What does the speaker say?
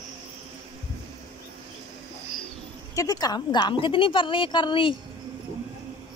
कितने काम घाम कितनी पर रही कर रही।